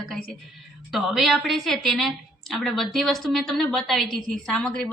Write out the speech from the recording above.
શકાય છે. તો હવે આપણે છે તેને આપણે બધી વસ્તુ મેં તમને બતાવી દીધી, સામગ્રી.